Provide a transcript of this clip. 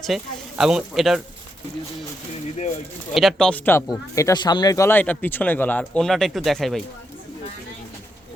আছে। এবং এটা টপসটা আপু, এটা সামনের গলা, এটা পিছনের গলা। আর ওড়নাটা একটু দেখাই ভাই।